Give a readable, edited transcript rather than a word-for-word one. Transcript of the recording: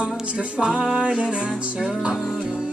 To find an answer.